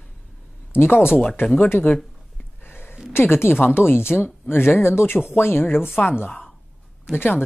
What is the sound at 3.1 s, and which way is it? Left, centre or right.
Speech, left.